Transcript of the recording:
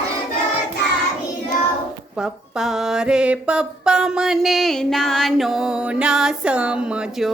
પપ્પા રે પપ્પા, મને નાનો ના સમજો.